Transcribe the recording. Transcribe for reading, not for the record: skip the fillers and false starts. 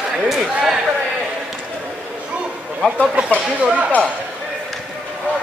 Sí. Falta otro partido ahorita.